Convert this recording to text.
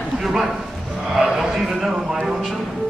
You're right. I don't even know my own children.